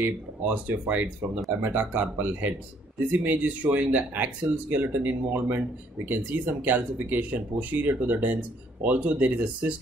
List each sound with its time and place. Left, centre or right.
0.0 s speech: right
1.6 s speech: right